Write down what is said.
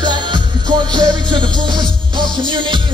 Black. Contrary to the rumors, our community.